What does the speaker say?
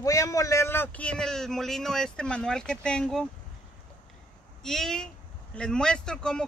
Voy a molerlo aquí en el molino este manual que tengo y les muestro cómo